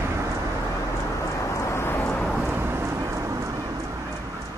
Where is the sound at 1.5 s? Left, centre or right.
Left.